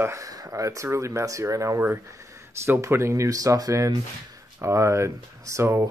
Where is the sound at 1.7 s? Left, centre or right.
Right.